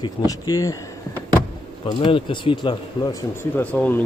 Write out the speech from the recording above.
Книжки, панелька світла, ну, в общем, світла салон.